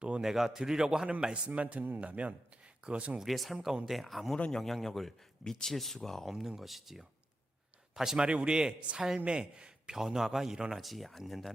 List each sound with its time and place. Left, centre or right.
0.2 s a man's voice: centre
1.5 s a man's voice: right
3.2 s a man's voice: centre
6.2 s a man's voice: centre
8.3 s a man's voice: right
9.9 s a man's voice: centre
10.8 s a man's voice: centre